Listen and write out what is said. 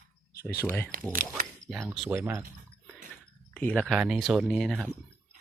สวยๆ โอ้ยางสวยมาก ที่ราคานี้โซนนี้นะครับ